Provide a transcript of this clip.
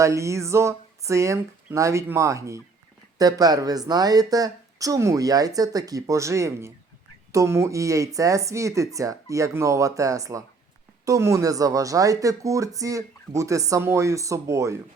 Залізо, цинк, навіть магній. Тепер ви знаєте, чому яйця такі поживні. Тому і яйце світиться, як нова Тесла. Тому не заважайте курці бути самою собою.